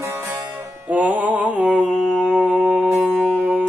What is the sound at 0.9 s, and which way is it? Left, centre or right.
Mantra, right.